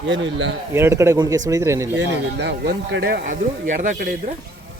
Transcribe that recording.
ಏನೂ ಇಲ್ಲ. ಎರಡು ಕಡೆ ಗುಂಡಿಗೆ ಸುಳಿದ್ರೆ ಏನಿಲ್ಲ. ಏನೂ ಇಲ್ಲ. ಒಂದ್ ಕಡೆ ಆದ್ರೂ ಎರ್ಧ ಕಡೆ ಇದ್ರೆ.